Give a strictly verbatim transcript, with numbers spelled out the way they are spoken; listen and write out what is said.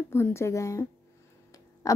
भुन से गए हैं। अब।